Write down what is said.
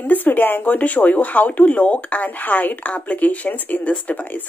In this video, I am going to show you how to lock and hide applications in this device.